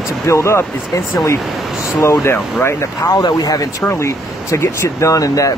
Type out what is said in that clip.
To build up is instantly slowed down, right? And the power that we have internally to get shit done and that.